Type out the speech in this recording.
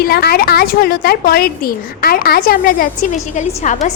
আর আজ হলো তার পরের দিন। আর আজ আমরা যাচ্ছি বেসিক্যালি ছাবা।